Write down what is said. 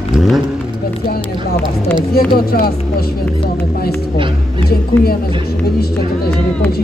Specjalnie dla Was. To jest jego czas poświęcony Państwu. I dziękujemy, że przybyliście tutaj, żeby podziwiać.